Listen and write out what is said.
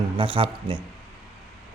นะครับเนี่ย